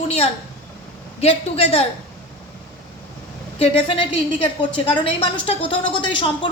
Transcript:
Union, get together কে definitely indicate করছে, কারণ এই মানুষটা কোথাও না কোথাও এই সম্পর্ক।